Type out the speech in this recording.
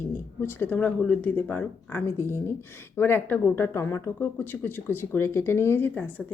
বুঝলে? তোমরা হলুদ দিতে পারো, আমি দিইনি। এবার একটা গোটা টমেটোকেও কুচি কুচি কুচি করে কেটে নিয়েছি, তার সাথে।